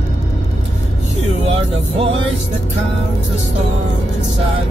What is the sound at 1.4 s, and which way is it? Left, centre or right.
Music, right.